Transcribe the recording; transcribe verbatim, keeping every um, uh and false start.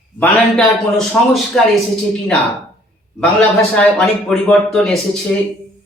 বানানটার কোনো সংস্কার এসেছে কি না। বাংলা ভাষায় অনেক পরিবর্তন এসেছে।